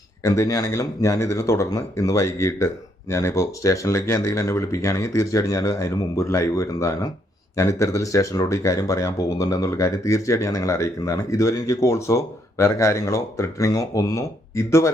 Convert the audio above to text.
എന്ത് തന്നെയാണെങ്കിലും ഞാൻ ഇതിനെ തുടർന്ന് ഇന്ന് വൈകിട്ട് ഞാനിപ്പോൾ സ്റ്റേഷനിലേക്ക് എന്തെങ്കിലും എന്നെ വിളിപ്പിക്കുകയാണെങ്കിൽ തീർച്ചയായിട്ടും ഞാൻ അതിന് മുമ്പ് ഒരു ലൈവ് വരുന്നതാണ്. ഞാൻ ഇത്തരത്തിൽ സ്റ്റേഷനിലോട്ട് ഈ കാര്യം പറയാൻ പോകുന്നുണ്ടെന്നുള്ള കാര്യം തീർച്ചയായിട്ടും ഞാൻ നിങ്ങളെ അറിയിക്കുന്നതാണ്. ഇതുവരെ എനിക്ക് കോൾസോ വേറെ കാര്യങ്ങളോ ത്രെറ്റനിങ്ങോ ഒന്നും ഇതുവരെ.